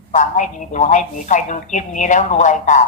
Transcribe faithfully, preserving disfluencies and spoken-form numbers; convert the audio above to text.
ฟังให้ดีดูให้ดีใครดูคลิปนี้แล้วรวยค่ะ